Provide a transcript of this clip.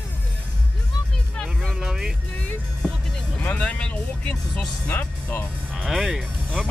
Nu rullar vi. Men nej, men åk inte så snabbt då. Nej.